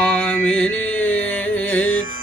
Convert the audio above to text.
Kamini.